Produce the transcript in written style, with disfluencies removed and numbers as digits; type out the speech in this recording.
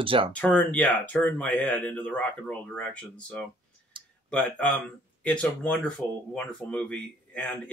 Turned my head into the rock and roll direction. So, but it's a wonderful, wonderful movie, and.